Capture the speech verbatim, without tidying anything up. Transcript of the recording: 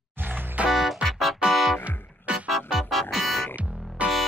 (no speech)